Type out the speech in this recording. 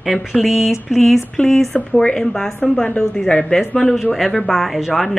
And please, please, please support and buy some bundles. These are the best bundles you'll ever buy, as y'all know.